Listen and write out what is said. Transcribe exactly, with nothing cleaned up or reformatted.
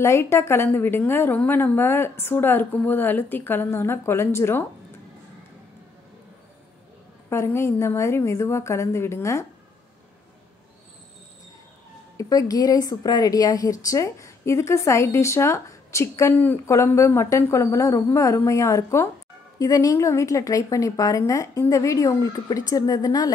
லைட்டாக கலந்து விடுங்க. ரொம்ப நம்ம சூடாக இருக்கும்போது அழுத்தி கலந்தோன்னா குழஞ்சிரும். பாருங்கள், இந்த மாதிரி மெதுவாக கலந்து விடுங்க. இப்போ கீ ரைஸ் சூப்பராக ரெடி ஆகிருச்சு. இதுக்கு சைட் டிஷ்ஷாக சிக்கன் குழம்பு, மட்டன் குழம்புலாம் ரொம்ப அருமையாக இருக்கும். இதை நீங்களும் வீட்டில் ட்ரை பண்ணி பாருங்கள். இந்த வீடியோ உங்களுக்கு பிடிச்சிருந்ததுன்னா